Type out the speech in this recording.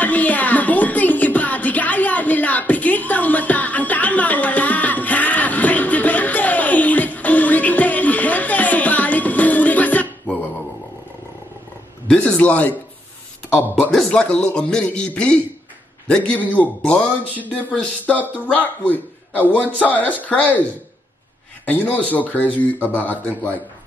Niya. Mabuting iba, di gaya nila. Pikit ang mata, ang tama wala. Ha? 20-20, ulit-ulit, intelihente. Subalit ngunit basta Whoa, whoa, whoa, whoa, whoa, whoa, whoa, whoa, whoa. This is like a mini EP. They're giving you a bunch of different stuff to rock with at one time. That's crazy. And you know what's so crazy about, I think, like,